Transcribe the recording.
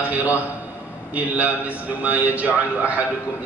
Akhirah illa mislu ma yaj'alu ahadukum.